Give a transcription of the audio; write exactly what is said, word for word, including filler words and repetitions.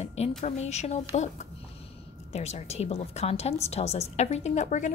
An informational book. There's our table of contents, tells us everything that we're gonna